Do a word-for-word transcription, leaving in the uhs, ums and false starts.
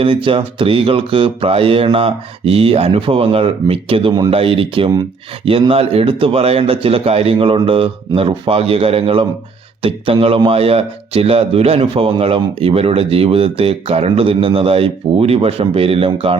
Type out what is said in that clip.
ജനിച്ച സ്ത്രീകൾക്ക് പ്രായേണ ഈ അനുഭവങ്ങൾ മിക്കതുമുണ്ടായിരിക്കും. എന്നാൽ എടുത്തു പറയേണ്ട ചില കാര്യങ്ങളുണ്ട്. നിർഭാഗ്യകരങ്ങളും തിക്തങ്ങളുമായ ചില ദുരനുഭവങ്ങളും ഇവരുടെ ജീവിതത്തെ കരണ്ടു തിന്നുന്നതായി ഭൂരിപക്ഷം പേരിലും കാണാം.